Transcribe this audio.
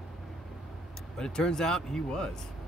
But it turns out he was.